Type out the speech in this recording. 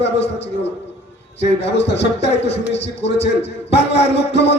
ব্যবস্থা ছিল না, সেই ব্যবস্থা সবটাই তো সুনিশ্চিত করেছেন বাংলার মুখ্যমন্ত্রী।